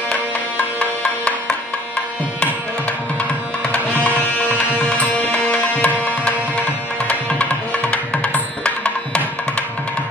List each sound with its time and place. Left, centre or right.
0.1 s music: left
3.2 s music: left
6.0 s tabla: left
7.9 s music: centre